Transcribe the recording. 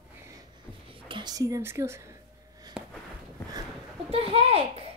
You guys see them skills? What the heck?